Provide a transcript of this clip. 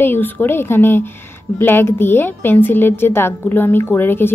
Use করে এখানে black দিয়ে পেন্সিলের যে দাগগুলো আমি করে রেখেছি।